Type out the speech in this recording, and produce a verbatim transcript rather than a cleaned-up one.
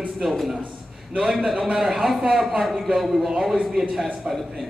Instilled in us, knowing that no matter how far apart we go, we will always be attached by the pin.